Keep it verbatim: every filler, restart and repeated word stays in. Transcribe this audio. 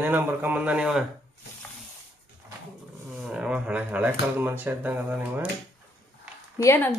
ಏನ ಬರ್ಕೊಂಬಂದ ನೀವ? ಯಾವ ಹಳೆ ಹಳೆ ಕಾಲದ ಮನುಷ್ಯ ಇದ್ದಂಗ ಅದ ನೀವು. ಏನಂತ?